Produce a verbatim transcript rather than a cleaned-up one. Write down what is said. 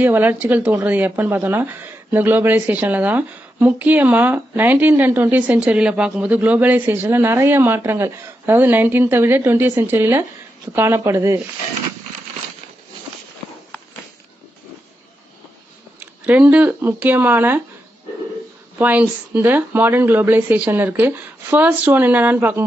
வளர்ச்சிகள் தோன்றது எப்பன்னு பார்த்தோம்னா இந்த குளோபலைசேஷன்ல தான். முக்கியமா nineteen and twenty செஞ்சுரியில பார்க்கும்போது குளோபலைசேஷன்ல நிறைய மாற்றங்கள், அதாவது நைன்டீன்த்தை விட டுவெண்ட்டி செஞ்சுரியில காணப்படுது. ரெண்டு முக்கியமான பாயிண்ட்ஸ் இந்த மாடர்ன் குளோபலைசேஷன்ல இருக்கு. ஃபர்ஸ்ட் ஒன் என்னன்னு பார்க்கும்போது.